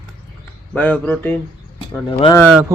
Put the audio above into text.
બાયોપ્રોટીન અને વાહ.